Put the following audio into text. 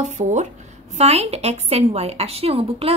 4, find x and y. Actually உங்கள் புக்கில்.